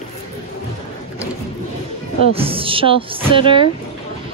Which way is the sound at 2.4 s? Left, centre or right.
Centre.